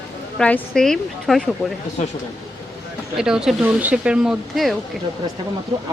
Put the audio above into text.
Price same 600 করে। 600 টাকা। এটা হচ্ছে ঢোল শেপের মধ্যে। ওকে, প্রাইস থাকবে মাত্র।